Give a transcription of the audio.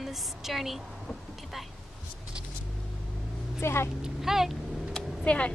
This journey. Okay, bye. Say hi. Hi. Say hi.